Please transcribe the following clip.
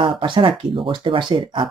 pasar aquí. Luego este va a ser A'.